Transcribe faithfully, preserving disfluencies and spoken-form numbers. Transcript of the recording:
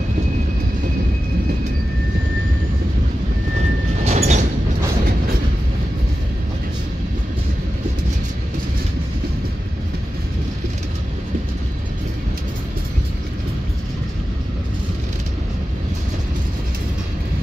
(no speech)